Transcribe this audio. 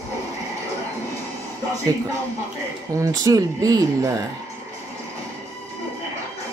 Ecco. Un Chill Bill.